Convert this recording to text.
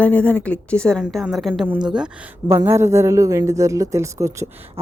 అనే దాన్ని క్లిక్ చేశారంటే అందరికంటే ముందుగా బంగారు ధరలు, వెండి ధరలు తెలుసుకోవచ్చు.